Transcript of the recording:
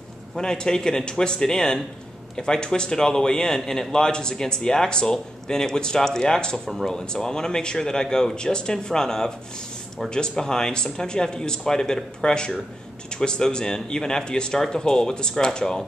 When I take it and twist it in, if I twist it all the way in and it lodges against the axle, then it would stop the axle from rolling. So I want to make sure that I go just in front of or just behind. Sometimes you have to use quite a bit of pressure to twist those in, even after you start the hole with the Scratchall.